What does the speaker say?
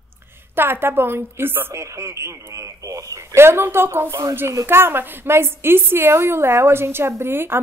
Tá bom. Você tá confundindo, não posso, entendeu? Eu não tô confundindo, calma. Mas e se eu e o Léo, a gente abrir a